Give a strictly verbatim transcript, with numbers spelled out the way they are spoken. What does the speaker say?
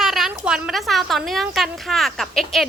ร้านขวัญมอเตอร์ซาวต่อเนื่องกันค่ะกับ เอ็กซ์ เอ็น.